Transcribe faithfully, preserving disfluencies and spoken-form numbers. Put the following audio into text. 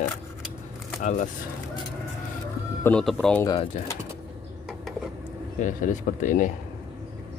Alas penutup rongga aja. Oke, jadi seperti ini.